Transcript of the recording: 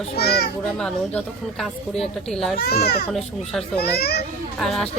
বুড়া মানুষ, যতক্ষণ কাজ করি একটা টেলার ততক্ষণে সংসার চলে। আর আসলে।